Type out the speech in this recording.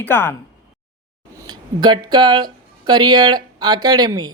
ठिकाण: Gatkal career academy.